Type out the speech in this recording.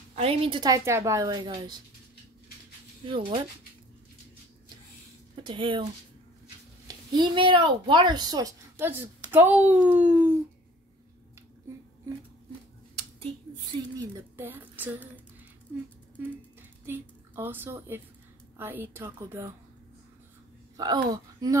I didn't mean to type that, by the way, guys. You know what? What the hell? He made a water source. Let's go. Dancing in the bathtub. Also, if I eat Taco Bell. Oh, no.